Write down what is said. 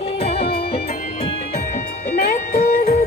मैं तो।